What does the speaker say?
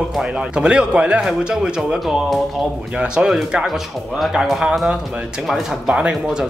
櫃啦，同埋呢個櫃咧係會將會做一個趟門嘅，所以我要加個槽啦、加個坑啦，同埋整埋啲層板咧，咁我就。